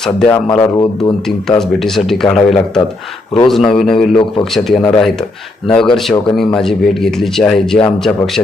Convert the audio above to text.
सध्या मला रोज 2-3 तास भेटीसाठी काढावे लागतात. रोज नवे नवे लोक पक्षात येणार आहेत. नगरसेवकांनी माझी भेट घेतलीची आहे. जे आमच्या पक्षात.